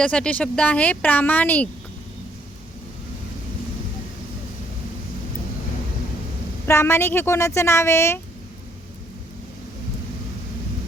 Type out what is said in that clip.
त्यासाठी शब्द आहे प्रामाणिक. प्रामाणिक हे कोणाचं नाव आहे?